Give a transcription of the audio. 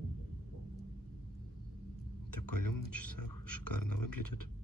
Такой люм на часах шикарно выглядит.